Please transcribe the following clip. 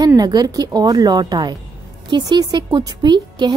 नगर की ओर लौट आए। किसी से कुछ भी कह।